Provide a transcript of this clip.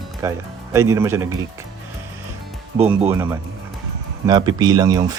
Kaya. Ay, hindi naman siya nag-leak. Buong buo naman. Napipilang yung